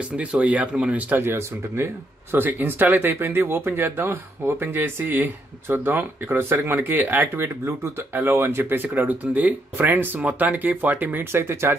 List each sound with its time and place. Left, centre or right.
0.1 s speech: centre
1.0 s speech: right
11.3 s speech: right